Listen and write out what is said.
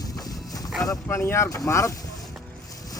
અરે પણ યાર, મારે.